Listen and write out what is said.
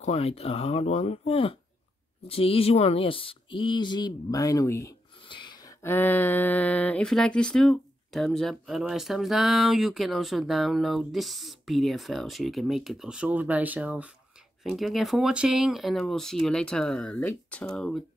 Quite a hard one. Well, it's an easy one, yes, easy binary. If you like this too, thumbs up, otherwise thumbs down. You can also download this PDF file so you can make it or solve it by yourself. Thank you again for watching, and I will see you later with